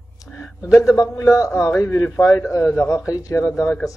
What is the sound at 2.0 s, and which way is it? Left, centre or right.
Speech, left.